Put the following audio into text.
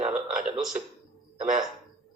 อาจจะรู้สึกใช่ไหม